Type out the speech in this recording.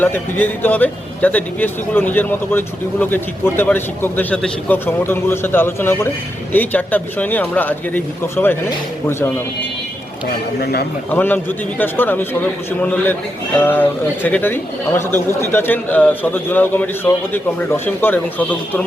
জেলাতে ফিরিয়ে দিতে হবে, যাতে ডিপিএসসিগুলো নিজের মতো করে ছুটিগুলোকে ঠিক করতে পারে, শিক্ষকদের সাথে, শিক্ষক সংগঠনগুলোর সাথে আলোচনা করে। এই চারটা বিষয় নিয়ে আমরা আজকের এই বিক্ষোভ সভা এখানে পরিচালনা করছি। আপনার নাম? আমার নাম জ্যোতি বিকাশ কর, আমি সদর পশ্চিমমণ্ডলের সেক্রেটারি। আমার সাথে উপস্থিত আছেন সদর জোনাল কমিটির সভাপতি কমরেড অসীম কর এবং সদর উত্তর।